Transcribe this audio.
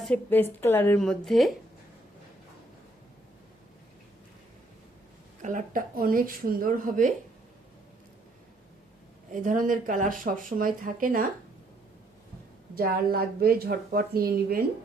আছে পেস্ট কালারের মধ্যে, কালারটা অনেক সুন্দর হবে। এই ধরনের কালার সব সময় থাকে না, যার লাগবে ঝটপট নিয়ে নেবেন।